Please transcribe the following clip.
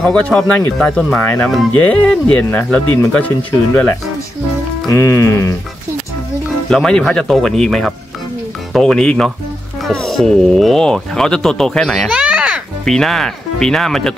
เขาก็ชอบนั่งอยู่ใต้ต้นไม้นะมันเย็นเย็นนะแล้วดินมันก็ชื้นๆด้วยแหละ แล้วไม้หนีบผ้าจะโตกว่านี้อีกไหมครับ โตกว่านี้อีกเนาะโอ้โห เขาจะโตแค่ไหนอะ ปีหน้ามันจะ